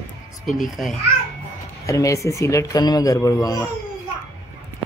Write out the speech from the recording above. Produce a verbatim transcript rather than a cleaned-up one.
इस पर लिखा है। अरे मैं इसे सिलेक्ट करने में गड़बड़ हुआ।